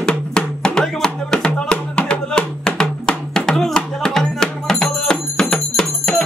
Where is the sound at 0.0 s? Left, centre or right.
Centre.